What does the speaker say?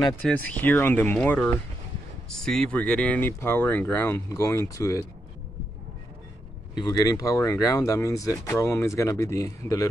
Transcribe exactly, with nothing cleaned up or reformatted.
Gonna test here on the motor, see if we're getting any power and ground going to it. If we're getting power and ground, that means the problem is gonna be the, the little.